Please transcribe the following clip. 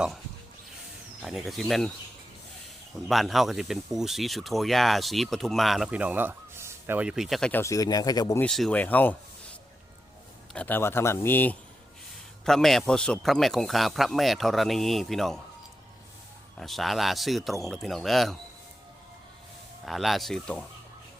อันนี้ก็สิแม่น บ้านเฮาก็สิเป็นปูศรีสุโธย่าศรีปทุมมาเนาะพี่น้องเนาะแต่ว่าอยู่พี่จักเขาเจ้าซื้อหยังเขาเจ้าบ่มีซื้อไว้เฮา แต่ว่าทางนั้นมี พระแม่โพธิ์ศพพระแม่คงคาพระแม่ธรณีพี่น้อง ศาลาซื่อตรงเลยพี่น้องเด้อ ศาลาซื่อตรง